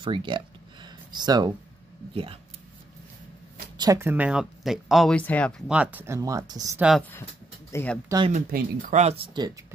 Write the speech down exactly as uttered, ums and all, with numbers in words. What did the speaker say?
Free gift. So, yeah. Check them out. They always have lots and lots of stuff. They have diamond painting, cross stitch,